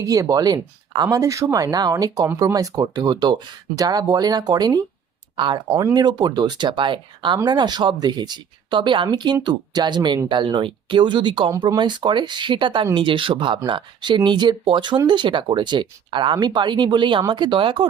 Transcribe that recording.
গিয়ে বলেন, আমাদের সময় না অনেক কম্প্রোমাইজ করতে হতো। যারা বলে না করেনি আর অন্যের ওপর দোষ চাপায়, আমরা না সব দেখেছি। তবে আমি কিন্তু জাজমেন্টাল নই। কেউ যদি কম্প্রোমাইজ করে সেটা তার নিজস্ব ভাবনা, সে নিজের পছন্দে সেটা করেছে। আর আমি পারিনি বলেই আমাকে দয়া করো।